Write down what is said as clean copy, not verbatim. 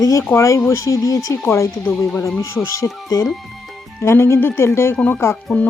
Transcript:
এদিকে কড়াই বসিয়ে দিয়েছি, কড়াইতে দেবো এবার আমি সর্ষের তেল। এখানে কিন্তু তেলটাকে কোনো কাকপূর্ণ